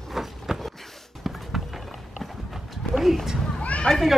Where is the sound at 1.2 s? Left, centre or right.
Centre.